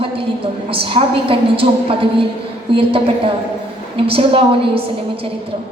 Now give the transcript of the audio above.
നിന്നും അസ്ഹാബി കന്നുജൂം പദവിയിൽ ഉയർത്തപ്പെട്ട നബി സല്ലല്ലാഹു അലൈഹി വസല്ലമ ചരിത്രം.